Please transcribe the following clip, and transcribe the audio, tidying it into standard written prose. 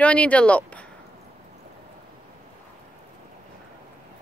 Don't need the lope.